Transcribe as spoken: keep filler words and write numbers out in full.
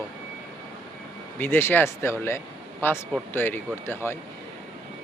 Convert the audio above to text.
বিদেশে আসতে হলে পাসপোর্ট তৈরি করতে হয়।